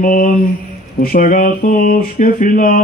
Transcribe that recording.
Ὡς ἀγαθὸς καὶ